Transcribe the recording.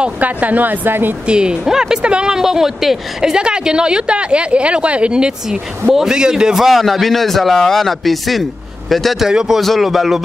Okata no azani te, nga apesi na bango mbongo te, eza kaka ke no yo tala eloko neti. Obike devoir na bino ezalaka na piscine, peut-être yo mpo ozolobaloba.